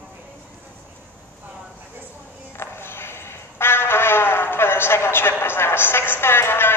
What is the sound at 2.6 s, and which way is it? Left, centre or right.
Music, left.